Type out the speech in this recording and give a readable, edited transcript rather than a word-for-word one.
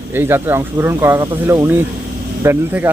এই যাত্রায় অংশগ্রহণ করার কথা ছিল। উনি ব্যান্ডেল থেকে।